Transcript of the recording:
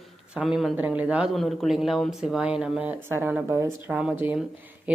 சாமி மந்திரங்கள் ஏதாவது ஒன்று இருக்கும் இல்லைங்களா? ஓம் சிவாய நம, சரவணபவ, ராமஜெயம்.